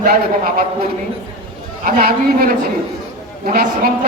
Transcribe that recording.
এবং আমার কর্মী, আমি আগেই বলেছি ওনার সন্তান।